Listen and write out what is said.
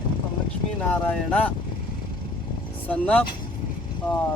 Lakshminarayana son of.